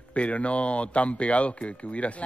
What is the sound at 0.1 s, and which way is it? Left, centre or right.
Speech, left.